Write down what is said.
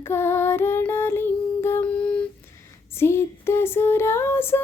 ಕಾರಣಲಿಂಗಂ ಸಿದ್ಧಸುರಾಸು.